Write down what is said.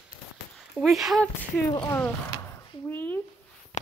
We have to, we.